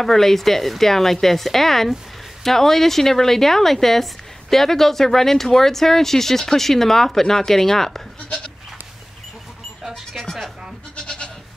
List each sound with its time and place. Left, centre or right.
0.0 s a woman's voice: centre
11.0 s goat: centre